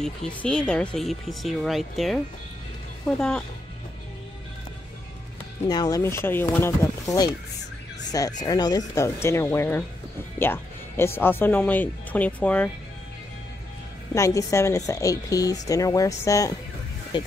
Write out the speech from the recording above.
UPC, there's a UPC right there for that. Now let me show you one of the plates sets. Or no, this is the dinnerware. Yeah, it's also normally $24.97. It's an 8-piece dinnerware set. It